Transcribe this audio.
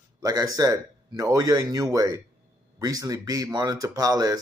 Like I said, Naoya Inoue recently beat Marlon Tapales.